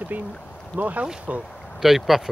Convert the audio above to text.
Have been more helpful. Dave Buffham.